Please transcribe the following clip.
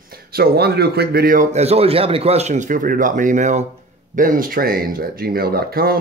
So I wanted to do a quick video. As always, if you have any questions, feel free to drop me an email, benstrains@gmail.com.